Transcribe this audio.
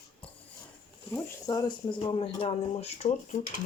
Тому що зараз ми з вами глянемо, що тут.